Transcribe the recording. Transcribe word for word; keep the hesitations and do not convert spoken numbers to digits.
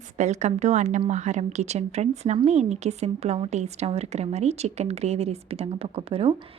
Welcome to Annam Aharam kitchen friends. நம்ம இன்றைக்கி சிம்பிளாகவும் டேஸ்ட்டாகவும் இருக்கிற மாதிரி chicken gravy recipe தாங்க பார்க்க போகிறோம்.